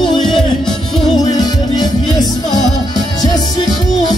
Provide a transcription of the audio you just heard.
Tu je kad je pjesma Jessicu.